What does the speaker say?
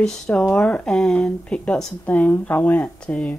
Store and picked up some things. I went to